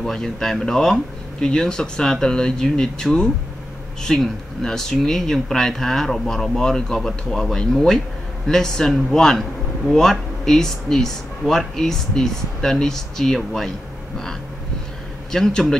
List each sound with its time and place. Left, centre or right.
0.0 s speech: centre
15.3 s speech: centre